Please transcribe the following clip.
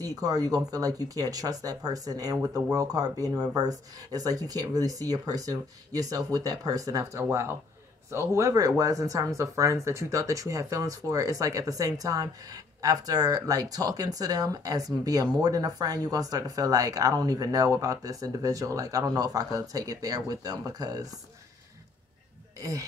Card, you're going to feel like you can't trust that person. And with the World card being in reverse, it's like you can't really see yourself with that person after a while. So whoever it was in terms of friends that you thought that you had feelings for, it's like at the same time, after like talking to them as being more than a friend, you're going to start to feel like, I don't even know about this individual. Like, I don't know if I could take it there with them because